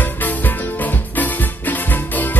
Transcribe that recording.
(no speech)